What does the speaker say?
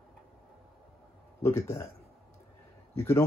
Look at that. You could